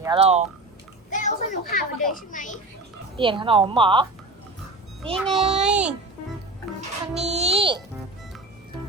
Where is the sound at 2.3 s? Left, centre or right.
Left.